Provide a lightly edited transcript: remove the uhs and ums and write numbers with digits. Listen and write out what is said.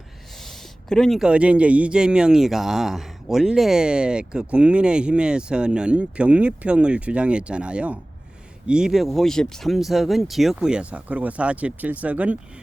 그러니까 어제 이제 이재명이가 원래 그 국민의힘에서는 병립형을 주장했잖아요. 253석은 지역구에서, 그리고 47석은